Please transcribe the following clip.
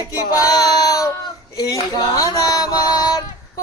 কি পাও এই গান আমার।